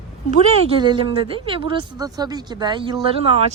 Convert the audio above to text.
Buraya gelelim dedik ve burası da tabii ki de yılların ağaç.